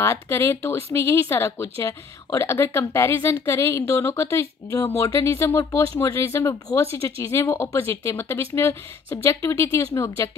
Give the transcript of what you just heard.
बात करें तो इसमें यही सारा कुछ है। और अगर कंपैरिजन करें इन दोनों का तो जो मॉडर्निज्म और पोस्ट मॉडर्निज्म में बहुत सी जो चीज़ें हैं वो अपोजिट थे, मतलब इसमें सब्जेक्टिविटी थी, उसमें ऑब्जेक्टिव।